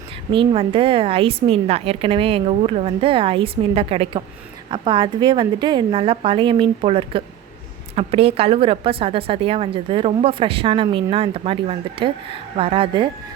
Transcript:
மீன் வந்து ஐஸ் மீன் தான். ஏற்கனவே எங்கள் ஊரில் வந்து ஐஸ் மீன் தான் கிடைக்கும். அப்போ அதுவே வந்துட்டு நல்லா பழைய மீன் போல் இருக்குது. அப்படியே கழுவுறப்ப சத சதையாக வந்தது. ரொம்ப ஃப்ரெஷ்ஷான மீன்னா இந்த மாதிரி வந்துட்டு வராது.